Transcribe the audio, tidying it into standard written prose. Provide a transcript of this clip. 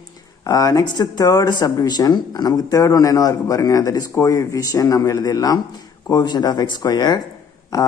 Next third subdivision. நமக்கு third one என்னவா இருக்கு பாருங்க. That is coefficient நம்ம எழுதிடலாம். Coefficient of x square.